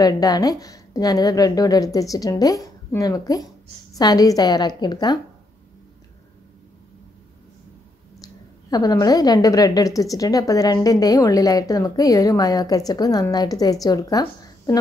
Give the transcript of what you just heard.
ബ്രെഡാണ്. ഞാനിത് ബ്രെഡ് ഇവിടെ എടുത്ത് വെച്ചിട്ടുണ്ട്. നമുക്ക് സാൻഡ്വിച്ച് തയ്യാറാക്കിയെടുക്കാം. അപ്പോൾ നമ്മൾ രണ്ട് ബ്രെഡ് എടുത്ത് വെച്ചിട്ടുണ്ട്. അപ്പോൾ അത് രണ്ടിന്റെയും ഉള്ളിലായിട്ട് നമുക്ക് ഈ ഒരു മയോ കെച്ചപ്പ് നന്നായിട്ട് തേച്ച് കൊടുക്കാം. അപ്പം